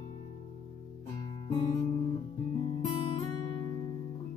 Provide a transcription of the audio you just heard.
(no speech)